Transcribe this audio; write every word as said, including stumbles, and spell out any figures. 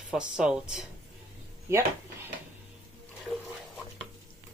For salt. Yep.